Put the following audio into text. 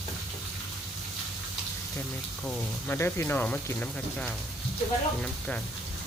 แต่แมคโครมาเด้อพี่น้องมากินน้ำข้าวเจ้า กินน้ำกัน